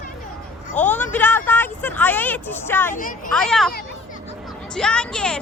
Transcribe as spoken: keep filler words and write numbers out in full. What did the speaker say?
Oğlum biraz daha gitsen Ay'a yetişeceksin. Ay'a. Cihangir.